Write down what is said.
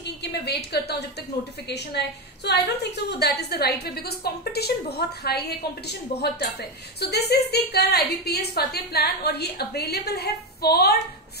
कि मैं वेट करता हूँ जब तक नोटिफिकेशन आए। So I don't think so that is the right way, because competition बहुत हाई है, कंपटीशन बहुत टफ है। So this is the Kar IBPS Fateh plan और ये अवेलेबल है फॉर